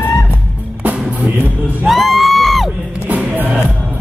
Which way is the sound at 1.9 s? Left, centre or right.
Centre.